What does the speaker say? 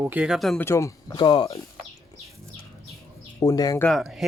โอเคครับท่านผู้ชมก็ ปูนแดงก็แห้ง